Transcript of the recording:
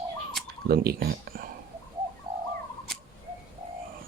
ลุ้นอีกนะฮะ